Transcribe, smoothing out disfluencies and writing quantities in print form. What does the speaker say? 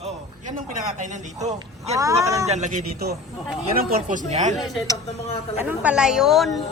Oh, yan ang pinakakainan dito. Yan, kuha ka lang dyan, lagay dito. Yan ang purpose niyan. Ganun pala yun.